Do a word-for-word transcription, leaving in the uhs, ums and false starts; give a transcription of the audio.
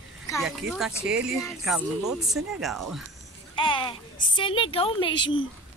E aqui tá aquele calor do Senegal. É, Senegal mesmo.